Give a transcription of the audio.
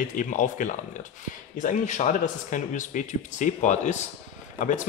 Eben aufgeladen wird. Ist eigentlich schade, dass es kein USB Typ C Port ist, aber jetzt